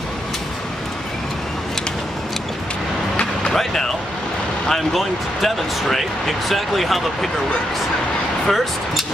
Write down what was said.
Right now, I'm going to demonstrate exactly how the picker works. First,